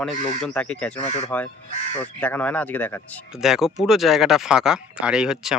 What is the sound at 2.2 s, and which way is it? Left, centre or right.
Speech, centre.